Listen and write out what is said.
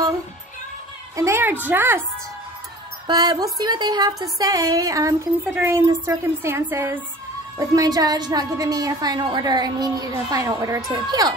And they are just. But we'll see what they have to say, considering the circumstances with my judge not giving me a final order and me needing a final order to appeal.